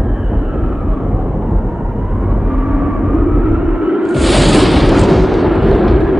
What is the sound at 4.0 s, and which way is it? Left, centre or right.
Music, centre.